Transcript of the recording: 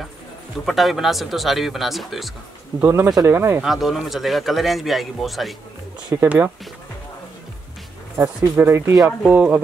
दुपट्टा भी बना सकते हो, साड़ी भी बना सकते हो इसका। दोनों में चलेगा ना ये? हाँ, दोनों में चलेगा। कलर रेंज भी आएगी बहुत सारी। ठीक है भैया, ऐसी वैरायटी आपको।